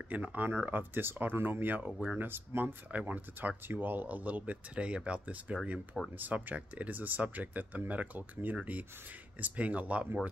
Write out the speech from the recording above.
In honor of Dysautonomia Awareness Month, I wanted to talk to you all a little bit today about this very important subject. It is a subject that the medical community is paying a lot more